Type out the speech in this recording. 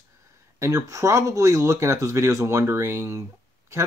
And you're probably looking at those videos and wondering,